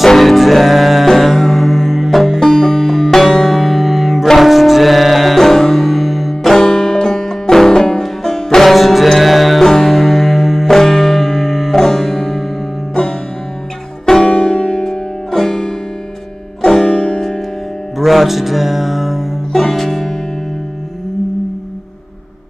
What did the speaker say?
You down, brought you down, brought you down. Brought you down.